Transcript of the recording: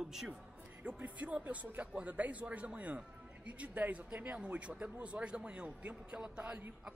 Produtivo? Eu prefiro uma pessoa que acorda 10 horas da manhã e de 10 até meia-noite ou até 2 horas da manhã, o tempo que ela tá ali.